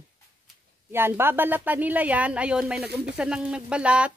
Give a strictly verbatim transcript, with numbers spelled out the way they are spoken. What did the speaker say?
Yan, babalatan nila yan. Ayun, may nag-umpisa ng nagbalat.